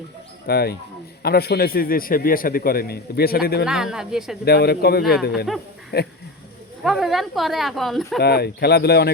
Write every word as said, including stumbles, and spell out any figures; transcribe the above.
তাই আমরা শুনেছি যে সে বিয়ে শাদী করেনি, তো বিয়ে শাদী দেবেন না? না না, বিয়ে শাদী করেনি, দেবরে কবে বিয়ে না। দেবেন? কবে যেন করে এখন। তাই খেলাধুলায় অনেক।